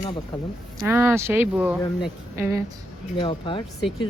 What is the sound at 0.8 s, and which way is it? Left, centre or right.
Speech, centre.